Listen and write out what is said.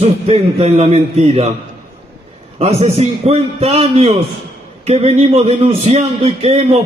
Sustenta en la mentira. Hace 50 años que venimos denunciando y que hemos